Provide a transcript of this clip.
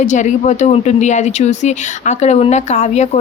జరిగిపోతూ ఉంటుంది. అది చూసి అక్కడ ఉన్న కావ్య.